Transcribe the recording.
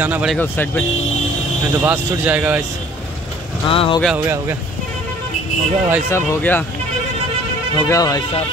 जाना पड़ेगा उस साइड पे, नहीं तो बात छूट जाएगा भाई। हाँ हो गया हो गया हो गया हो गया भाई साहब, हो गया हो गया भाई साहब।